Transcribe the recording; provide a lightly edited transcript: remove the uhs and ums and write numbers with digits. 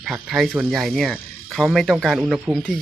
ผักไทยส่วนใหญ่เนี่ยเขาไม่ต้องการอุณหภูมิที่